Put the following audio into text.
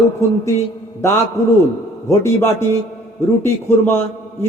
খুন্তি, দা কুড়ুল, ঘটি বাটি, রুটি খুরমা।